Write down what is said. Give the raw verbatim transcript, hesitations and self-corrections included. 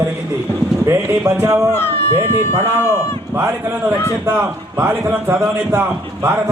జరిగింది. బేటీ బచావో బేటీ పడావో, బాలికలను రక్షిద్దాం, బాలికలను చదవనిద్దాం. భారత.